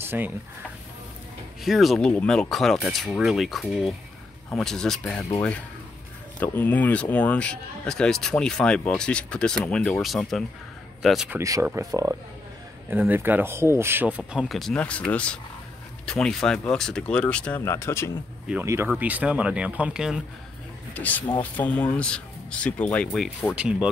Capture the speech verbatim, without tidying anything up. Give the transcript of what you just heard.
Insane. Here's a little metal cutout that's really cool. How much is this bad boy? The moon is orange. This guy's twenty-five bucks. You can put this in a window or something. That's pretty sharp, I thought. And then they've got a whole shelf of pumpkins next to this. twenty-five bucks at the glitter stem, not touching. You don't need a herpes stem on a damn pumpkin. These small foam ones, super lightweight, fourteen bucks.